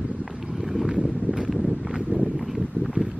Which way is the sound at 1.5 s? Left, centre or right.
Centre.